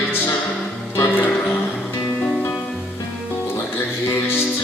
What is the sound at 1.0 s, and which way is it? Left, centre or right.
Music, left.